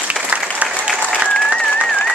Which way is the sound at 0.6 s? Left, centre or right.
Right.